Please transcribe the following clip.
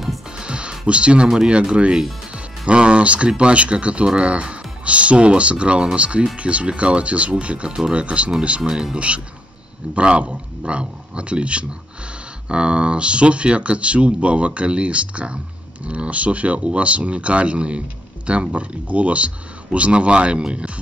Устина Мария Грей, скрипачка, которая соло сыграла на скрипке, извлекала те звуки, которые коснулись моей души. Браво, браво, отлично. Софья Коцюба, вокалистка. Софья, у вас уникальный тембр и голос, узнаваемый.